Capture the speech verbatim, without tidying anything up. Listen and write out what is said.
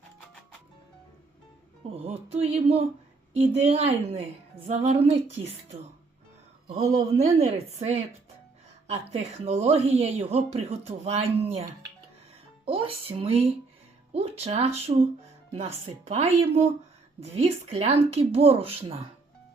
Готуємо ідеальне заварне тісто. Головне не рецепт, а технологія його приготування. Ось ми у чашу насипаємо дві склянки борошна.